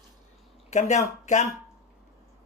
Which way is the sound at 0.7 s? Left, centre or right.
Left.